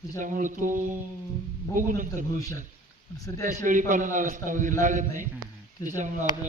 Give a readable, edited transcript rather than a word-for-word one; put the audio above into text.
त्याच्यामुळं तो बघू नंतर भविष्यात. पण सध्या शेळी पालनाला रस्ता वगैरे लागत नाही, त्याच्यामुळं आपल्याला.